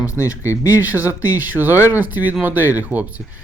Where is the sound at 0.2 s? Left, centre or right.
Left.